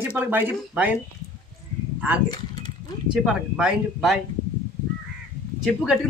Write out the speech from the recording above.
చెప్పాలి, బాయ్ చెప్పు, బాయ్ అని వాళ్ళకి చెప్పు, వాళ్ళకి బాయ్ అని చెప్పు, బాయ్ చెప్పు గట్టిగా.